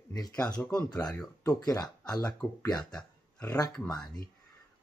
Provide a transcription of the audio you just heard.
Nel caso contrario toccherà all'accoppiata Rrahmani.